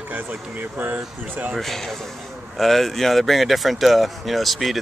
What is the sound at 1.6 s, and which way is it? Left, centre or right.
Speech, centre.